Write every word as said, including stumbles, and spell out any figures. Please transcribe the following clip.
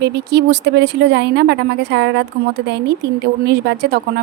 Baby কি বুঝতে পেরেছিল জানি না, বাট আমাকে সারা রাত ঘুমোতে দেয়নি। তিনটে উনিশ বাজে তখন।